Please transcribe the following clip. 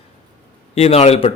ഈ നാളിൽപ്പെട്ട.